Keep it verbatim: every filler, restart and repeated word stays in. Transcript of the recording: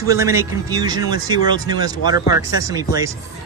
To eliminate confusion with SeaWorld's newest water park, Sesame Place,